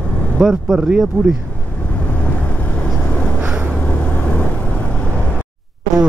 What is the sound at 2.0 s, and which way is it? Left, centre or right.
Vehicle, left.